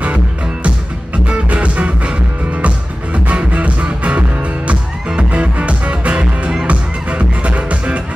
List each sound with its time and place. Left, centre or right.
0.7 s music: right